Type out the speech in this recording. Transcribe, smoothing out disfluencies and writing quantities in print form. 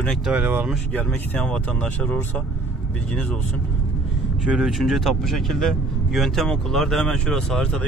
Örnek daire varmış. Gelmek isteyen vatandaşlar olursa bilginiz olsun. Şöyle üçüncü etap bu şekilde. Yöntem okullar da hemen şurası, haritada.